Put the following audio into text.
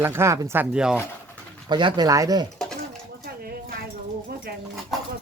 หลังคาเป็นสั้นเดียว ประหยัดไปหลายเด้ มันก็เลยง่ายกว่ามันกันเขาก็